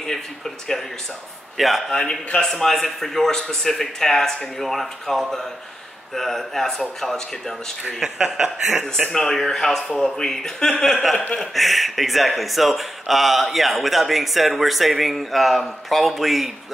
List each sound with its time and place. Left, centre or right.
1.6 s speech: centre
1.9 s speech: centre
2.5 s speech: centre
8.0 s speech: centre
9.1 s speech: centre
11.5 s speech: centre